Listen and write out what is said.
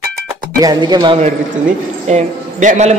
ఇక అందుకే మామ నడిపిస్తుంది. మళ్ళీ.